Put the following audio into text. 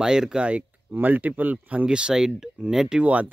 Buyer का एक multiple fungicide Nativo आता।